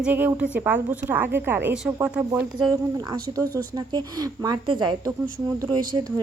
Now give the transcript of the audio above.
জেগে উঠেছে 5 বছর আগেকার। এইসব কথা বলতে যায় যখন আশুতোষ জ্যোৎস্নাকে মারতে যায়, তখন সমুদ্র এসে ধরে।